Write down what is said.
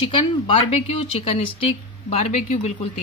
Chicken barbecue, chicken stick barbecue बिल्कुल।